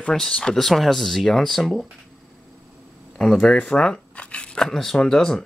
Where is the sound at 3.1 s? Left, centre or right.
Centre.